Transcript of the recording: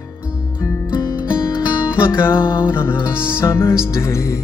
Look out on a summer's day.